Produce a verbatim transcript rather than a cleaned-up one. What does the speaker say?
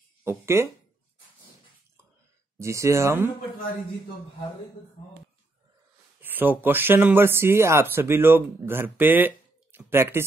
Okay, जिसे हम पटवारी जी तो बाहर। So question number C आप सभी लोग घर पे प्रैक्टिस।